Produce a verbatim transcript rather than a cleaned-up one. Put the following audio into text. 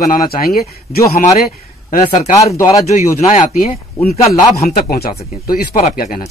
बनाना चाहेंगे जो हमारे सरकार द्वारा जो योजनाएं आती हैं उनका लाभ हम तक पहुंचा सकें। तो इस पर आप क्या कहना चाहेंगे?